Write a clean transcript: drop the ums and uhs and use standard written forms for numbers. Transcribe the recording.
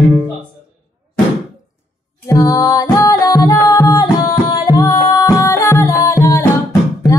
لا لا لا لا لا لا لا لا لا.